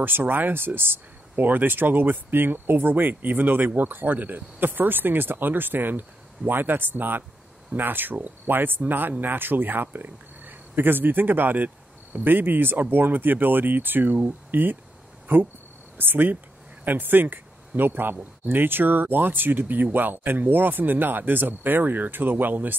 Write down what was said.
Psoriasis, or they struggle with being overweight, even though they work hard at it. The first thing is to understand why that's not natural, why it's not naturally happening. Because if you think about it, babies are born with the ability to eat, poop, sleep, and think, no problem. Nature wants you to be well, and more often than not, there's a barrier to the wellness.